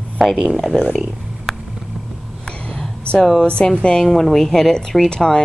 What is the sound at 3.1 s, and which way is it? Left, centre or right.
Speech, centre.